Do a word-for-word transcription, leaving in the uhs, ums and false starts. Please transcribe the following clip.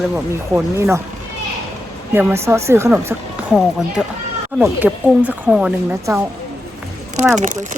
เลยบอกมีคนนี่เนาะ เดี๋ยวมาซ้อซื้อขนมสักห่อก่อนเถอะ ขนมเก็บกุ้งสักห่อหนึ่งนะเจ้า เพราะว่าบุกเลย